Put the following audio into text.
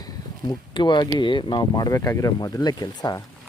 ಮುಖ್ಯವಾಗಿ ನಾವು ಮಾಡಬೇಕಾಗಿರೋ ಮೊದಲನೇ ಕೆಲಸ.